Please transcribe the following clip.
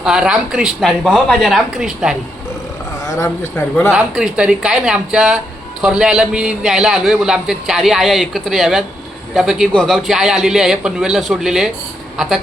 रामकृष्ण हरी भाऊ माझ्या, रामकृष्ण हरी. रामकृष्ण हरी बोला. रामकृष्ण हरी. काय नाही, आमच्या थोरल्या आईला मी न्यायला आलोय. बोला, आमच्या चारी आया एकत्र याव्यात. त्यापैकी गोगावची आई आलेली आहे, पनवेलला सोडलेली आहे आता.